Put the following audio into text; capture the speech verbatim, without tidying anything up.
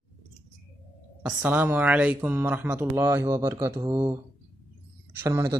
আসসালামু আলাইকুম রহমতুল্লাহ ওবরকাতুহু। সম্মানিত।